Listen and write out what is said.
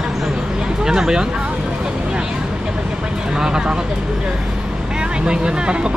Yan na ba yun? Ay, nakakatakot. Amoy ganun. Parang.